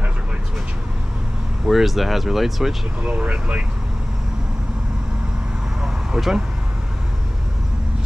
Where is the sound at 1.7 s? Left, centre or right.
Centre.